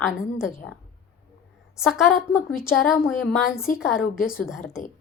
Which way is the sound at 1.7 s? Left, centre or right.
Centre.